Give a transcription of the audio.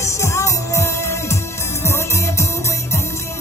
小儿，我也不会感觉。